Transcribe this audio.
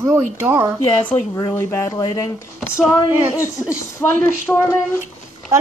Really dark. Yeah, it's like really bad lighting. Sorry, it's thunderstorming.